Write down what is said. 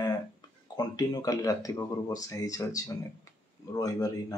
Continue କାଲି ରାତି ପାଖରୁ ବର୍ଷା ହେଇଚାଲିଛି, ମାନେ ରହିବାର ହିଁ।